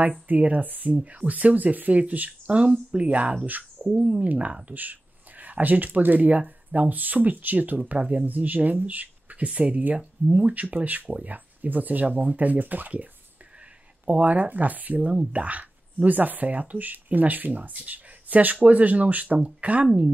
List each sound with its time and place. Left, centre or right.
0.3 s speech: right
3.4 s speech: right
3.9 s speech: centre; by 7.8 s right
8.0 s speech: centre
8.3 s speech: right
9.5 s speech: right
10.5 s speech: right